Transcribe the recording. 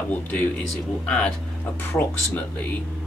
Will do is it will add approximately